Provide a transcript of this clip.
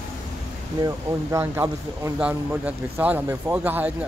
Ne, und dann gab es, und dann wurde das bezahlt, haben wir vorgehalten.